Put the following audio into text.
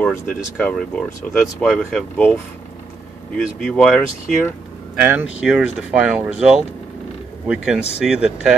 Towards the Discovery board. So that's why we have both USB wires here. And here is the final result. We can see the